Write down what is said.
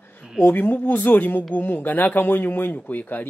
Obimubuuza oli mugumu nga n'akamwenyumwenyu kwekali.